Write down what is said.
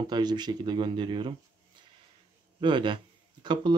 Montajlı bir şekilde gönderiyorum. Böyle. Kapılı.